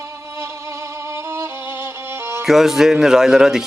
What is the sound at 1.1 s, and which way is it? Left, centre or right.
Music, right.